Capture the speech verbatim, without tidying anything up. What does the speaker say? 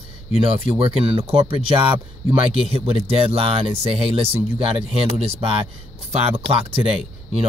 You know, if you're working in a corporate job, you might get hit with a deadline and say, hey, listen, you gotta handle this by five o'clock today. You know,